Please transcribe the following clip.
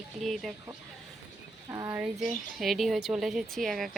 এই দেখো, আর এই যে রেডি হয়ে চলে এসেছি, এক একা।